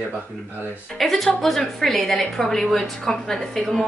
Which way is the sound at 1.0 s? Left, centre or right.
Centre.